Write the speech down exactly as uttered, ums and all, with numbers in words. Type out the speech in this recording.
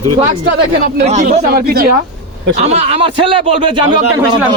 ফ্লাক্সটা দেখেন আপনার কি করছে আমার পিটিয়া। আমার আমার ছেলে বলবে যে আমি অজ্ঞান হয়েছিলাম।